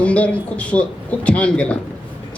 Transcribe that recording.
सुंदर आणि खूप छान केला.